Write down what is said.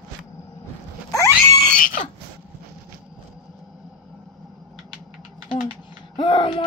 Oh my.